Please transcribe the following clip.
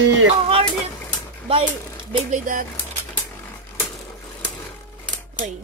A hard hit by Beyblade Dad. Okay.